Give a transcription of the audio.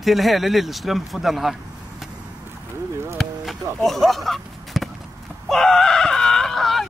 Til hele Lillestrøm for denne her.